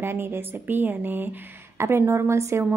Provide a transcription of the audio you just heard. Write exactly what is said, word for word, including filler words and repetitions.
Recipe. અને આપણે normal સેવ.